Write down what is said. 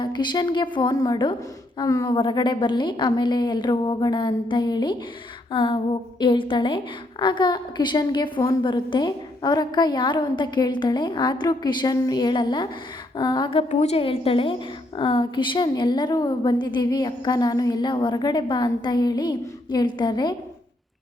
ಕಿಶನ್ಗೆ phone ಮಾಡು, ಹೊರಗಡೆ ಬರಲಿ, ಆಮೇಲೆ ಎಲ್ಲರೂ ಹೋಗೋಣ ಅಂತ ಹೇಳಿ ಹೇಳ್ತಾಳೆ. ಆಗ ಕಿಶನ್ಗೆ ಫೋನ್ ಬರುತ್ತೆ. ಅವರಕ್ಕ ಯಾರು ಅಂತ ಕೇಳ್ತಾಳೆ. ಆದರೂ ಕಿಶನ್ ಹೇಳಲ್ಲ. ಆಗ ಪೂಜೆ ಹೇಳ್ತಾಳೆ, ಕಿಶನ್ ಎಲ್ಲರೂ ಬಂದಿದ್ದೀವಿ, ಅಕ್ಕ ನಾನು ಎಲ್ಲ, ಹೊರಗಡೆ ಬಾ ಅಂತ ಹೇಳಿ ಹೇಳ್ತಾರೆ.